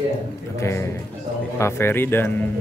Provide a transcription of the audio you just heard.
Oke, Pak Ferry dan